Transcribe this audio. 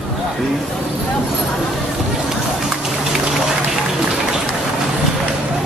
Please.